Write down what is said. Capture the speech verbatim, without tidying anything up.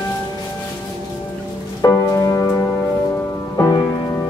(no speech)